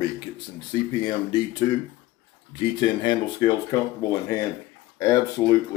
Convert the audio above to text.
It's in CPM D2. G10 handle scales, comfortable in hand, absolutely.